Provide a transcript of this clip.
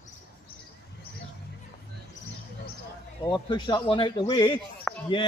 Oh, I push that one out the way. Yeah.